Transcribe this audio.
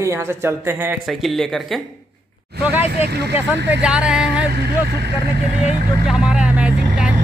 यहाँ से चलते हैं एक साइकिल लेकर के। तो गाइस एक लोकेशन पे जा रहे हैं वीडियो शूट करने के लिए, जो कि हमारा अमेजिंग टाइम।